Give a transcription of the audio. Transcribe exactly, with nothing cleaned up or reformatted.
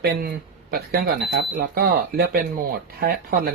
เป็นเปิดเครื่องก่อนนะครับ แล้วก็เลือกเป็นโหมดทอดและ